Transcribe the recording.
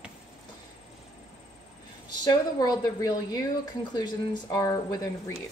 Show the world the real you. Conclusions are within reach.